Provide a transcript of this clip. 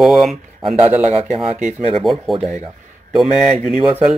हम अंदाज़ा लगा के हाँ कि इसमें रिवॉल्व हो जाएगा। तो मैं यूनिवर्सल।